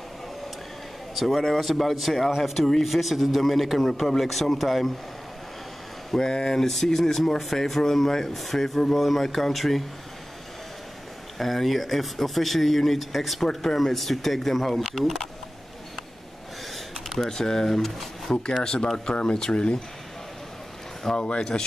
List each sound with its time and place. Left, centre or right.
1.1 s speech: centre
6.1 s speech: centre
11.3 s speech: centre
13.5 s speech: centre
13.7 s speech: centre
17.1 s speech: centre
21.0 s speech: centre